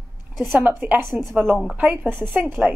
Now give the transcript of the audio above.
To sum up the essence of a long paper succinctly.